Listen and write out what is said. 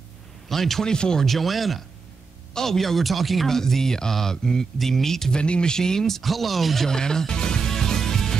Line 24, Joanna. Oh, yeah, we're talking about the meat vending machines. Hello, Joanna.